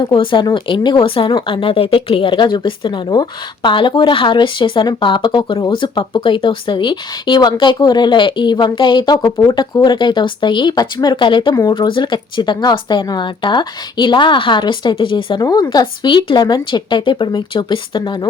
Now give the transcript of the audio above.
కోసాను, ఎన్ని కోసాను అన్నదైతే క్లియర్గా చూపిస్తున్నాను. పాలకూర హార్వెస్ట్ చేశాను. పాపకు ఒక రోజు పప్పుకైతే వస్తుంది. ఈ వంకాయ అయితే ఒక పూట కూరకైతే వస్తాయి. పచ్చిమిరపకాయలు అయితే 3 రోజులు ఖచ్చితంగా వస్తాయి అన్నమాట. ఇలా హార్వెస్ట్ అయితే చేశాను. ఇంకా స్వీట్ లెమన్ చెట్టు అయితే ఇప్పుడు మీకు చూపిస్తున్నాను.